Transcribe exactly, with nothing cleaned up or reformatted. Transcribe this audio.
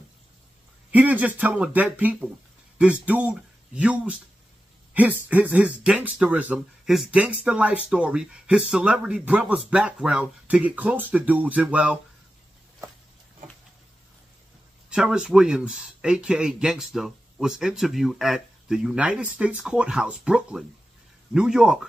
He didn't just tell on dead people. This dude used his, his, his gangsterism, his gangster life story, his celebrity brother's background to get close to dudes. And well, Terrence Williams, A K A Gangsta, was interviewed at the United States Courthouse, Brooklyn, New York.